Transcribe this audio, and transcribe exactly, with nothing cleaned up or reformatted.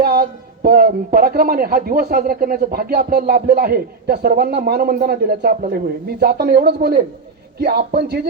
प- पराक्रमाने हा दिवस साजरा करण्याचं भाग्य आपल्याला लाभलेलं आहे, त्या सर्वांना मानवंदना दिल्याचं आपल्याला होईल. मी जाताना एवढंच बोलेल की आपण जे जे.